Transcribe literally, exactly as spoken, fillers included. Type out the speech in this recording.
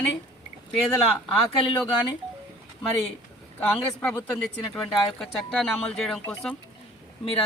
పేదల ఆకలిలో కానీ మరి కాంగ్రెస్ ప్రభుత్వం తెచ్చినటువంటి ఆ యొక్క చట్టాన్ని అమలు చేయడం కోసం మీరు.